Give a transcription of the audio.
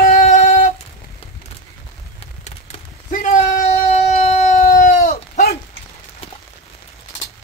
Sina!